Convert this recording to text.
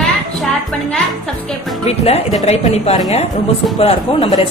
Share பண்ணுங்க, subscribe பண்ணுங்க. வீட்டில் இதை ட்ரை பண்ணி பாருங்க, ரொம்ப சூப்பராக இருக்கும். நம்ம.